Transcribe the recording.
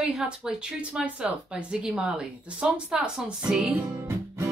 You how to play True to Myself by Ziggy Marley. The song starts on C.